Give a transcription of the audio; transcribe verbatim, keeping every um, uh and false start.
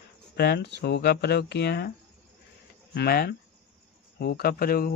Friends, who का प्रयोग किए हैं। मैन, who का प्रयोग।